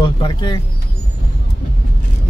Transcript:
Parque.